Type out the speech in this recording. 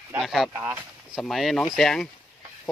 นะครับ สมัยหนองแสง